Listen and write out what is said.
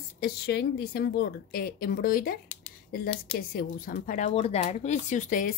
Exchange dicen embroider, es las que se usan para bordar. Y si ustedes